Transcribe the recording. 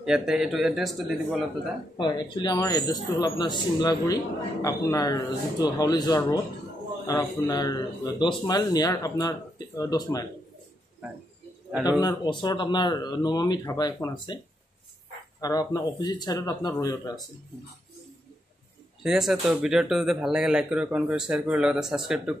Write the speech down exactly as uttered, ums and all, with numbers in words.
ইয়াতে এইটো এড্ৰেছটো দি দিব অলপ দাদা। হয়, একচুৱেলি আমাৰ এড্ৰেছটো হ'ল আপোনাৰ চিমলাগুৰি, আপোনাৰ যিটো হাউলি যোৱা ৰোড আৰু আপোনাৰ দহ মাইল নিয়াৰ আপোনাৰ দহ মাইল। হয়। আৰু আপোনাৰ ওচৰত আপোনাৰ নমামি ধাবা এখন আছে আৰু আপোনাৰ অপজিট ছাইডত আপোনাৰ ৰয়তা আছে। ঠিক আছে, তো ভিডিঅ'টো যদি ভাল লাগে লাইক কৰিব, কমেণ্ট কৰি, শ্বেয়াৰ কৰিব, লগতে ছাবস্ক্ৰাইবটো।